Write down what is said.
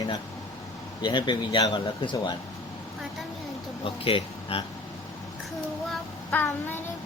นะเปลี่ยนให้เป็นวิญญาณก่อนแล้วขึ้นสวรรค์ ป้าต้องมีอะไรจะบอก โอเคฮะ คือว่าป้าไม่ได้